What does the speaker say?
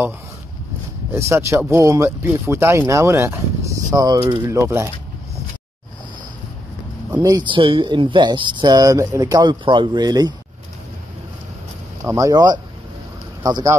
It's such a warm, beautiful day now, isn't it? So lovely. I need to invest in a GoPro, really. Oh, mate, you alright? How's it going?